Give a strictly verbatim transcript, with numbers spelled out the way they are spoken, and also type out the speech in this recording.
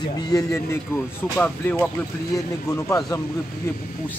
Biye liye nego, sou pa vle wap repliye nego, nou pa janm repliye pou.